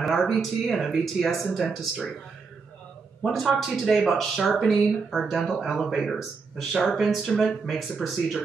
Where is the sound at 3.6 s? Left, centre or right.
Centre.